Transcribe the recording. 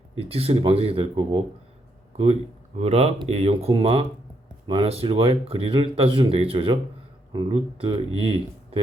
이 직선이 방정식이 될 거고 그거랑 이 0, 마이너스 1과의 거리를 따져주면 되겠죠. 그죠? 그럼 루트 2 대.